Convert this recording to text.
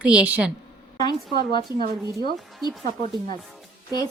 Creation. Thanks for watching our video. Keep supporting us. Pay.